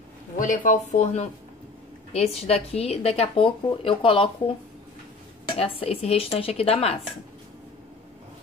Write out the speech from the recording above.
Vou levar ao forno esses daqui, daqui a pouco eu coloco esse restante aqui da massa.